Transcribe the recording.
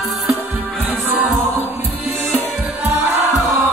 ไม่โชคดีแล้ว